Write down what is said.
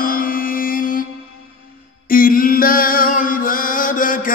إلا عبادك.